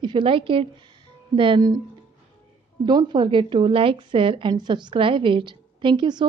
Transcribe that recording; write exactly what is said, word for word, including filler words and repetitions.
If you like it, then don't forget to like, share and subscribe it. Thank you so